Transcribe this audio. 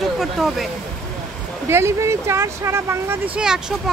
করতে হবে। Delivery charge সারা বাংলাদেশে 100।